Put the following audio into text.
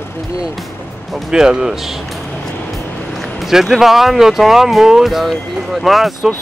خب بیا داداش. جدی فقط 2 تومن بود؟ من از صبح.